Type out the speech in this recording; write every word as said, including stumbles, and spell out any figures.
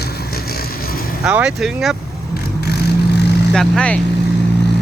เอาให้ถึงครับ จัดให้